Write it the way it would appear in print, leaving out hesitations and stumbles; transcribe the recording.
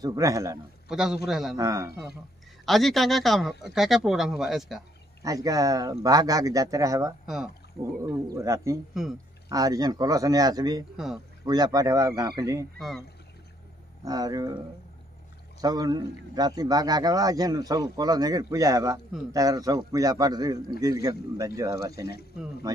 ଉପରେ ହେଲାନ। 50 ଉପରେ ହେଲାନ। ହଁ। ହଁ, ହଁ। ଆଜି କାଁ କାଁ କାମ, କାଁ କାଁ ପ୍ରୋଗ୍ରାମ ହେବା ଆଜକା? ଆଜକା ବାଘ ଯାତ୍ରା ହେବା। ହଁ। ରାତି। ଆର୍ ଯେନ୍ କଲସ ନେଇ ଆସବି। ହଁ। ପୂଜା ପାଠ ହେବା ଗାଁ ଖୁଲି। ହଁ। ଆରୁ ସବୁ ରାତି ବାଘ ହେବା, ଯେନ୍ ସବୁ କଲସ ନେଇକରି ପୂଜା ହେବା। ତାଙ୍କର ସବୁ ପୂଜା ପାଠ ଗୀତ ବାଦ୍ୟ ହେବା ସେନେ।